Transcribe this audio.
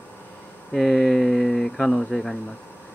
可能性があります。